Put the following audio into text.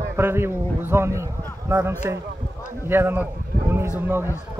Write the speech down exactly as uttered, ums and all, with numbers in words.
Prvi u zoni, nadam se jedan od u nizu mnogih.